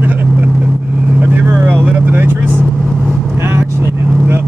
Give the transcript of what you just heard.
Have you ever lit up the nitrous? Actually, no. No.